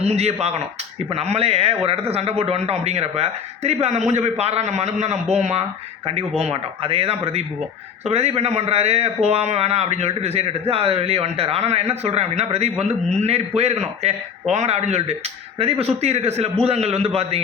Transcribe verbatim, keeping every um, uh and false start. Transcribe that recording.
மூஞ்சியே பார்க்கணும். இப்போ நம்மளே ஒரு இடத்த சண்டை போட்டு வந்துட்டோம் அப்படிங்கிறப்ப திருப்பி அந்த மூஞ்சை போய் பாடுறா நம்ம அனுப்புனா நம்ம போவோமா? கண்டிப்பாக போக மாட்டோம். அதே தான் பிரதீப்புக்கும். ஸோ பிரதீப் என்ன பண்ணுறாரு, போகாமல் வேணாம் அப்படின்னு சொல்லிட்டு டிசைட் எடுத்து அதை வெளியே வந்துட்டார். ஆனால் நான் என்ன சொல்கிறேன் அப்படின்னா, பிரதீப் வந்து முன்னேறி போயிருக்கணும். ஏ போங்கடா அப்படின்னு சொல்லிட்டு. பிரதீப்பை சுற்றி இருக்க சில பூதங்கள் வந்து பார்த்தீங்க.